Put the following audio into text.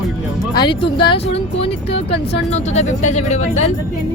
आणि तुमचा सोडून कोण इतकं कन्सर्न नव्हतं त्या बिबट्याच्या व्हिडिओ बद्दल.